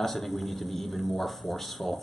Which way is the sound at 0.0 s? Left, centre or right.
Centre.